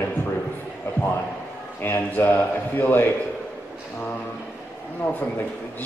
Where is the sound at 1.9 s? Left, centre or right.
Left.